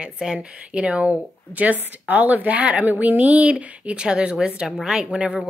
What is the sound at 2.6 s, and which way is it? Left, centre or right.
Speech, right.